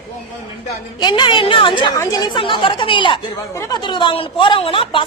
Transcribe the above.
என்ன 5 நிமிஷம் தான் திறக்கவே இல்ல. திருப்பத்தூருக்கு வாங்க போறவங்கன்னா.